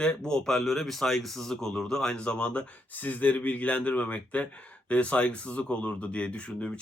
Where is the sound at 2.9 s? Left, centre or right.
Left.